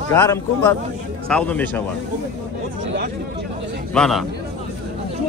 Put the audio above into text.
Гарм кун, баъд савдо мешавад. Мана.